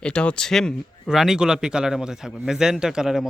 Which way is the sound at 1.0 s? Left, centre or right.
Centre.